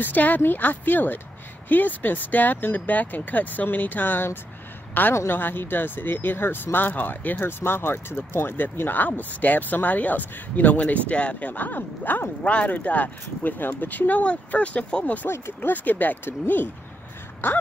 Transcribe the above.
Stab me, I feel it. He has been stabbed in the back and cut so many times. I don't know how he does it. It hurts my heart. It hurts my heart to the point that, you know, I will stab somebody else, you know, when they stab him. I'm ride or die with him. But you know what? First and foremost, let's get back to me. I'm